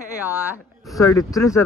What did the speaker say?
यार। साइड इतने।